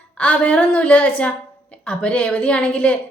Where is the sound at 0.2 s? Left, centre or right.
Left.